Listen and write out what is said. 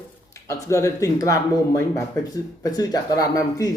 អត់ស្គាល់ទេទិញตลาดមកមិញបាទไปซื้อจากตลาดมาเมื่อกี้។